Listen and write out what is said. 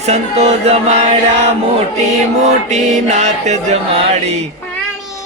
સંતો જમાડ્યા, મોટી મોટી નાત જમાડી.